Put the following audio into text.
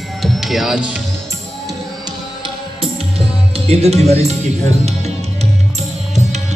कि आज इंद्र तिवारी जी के घर।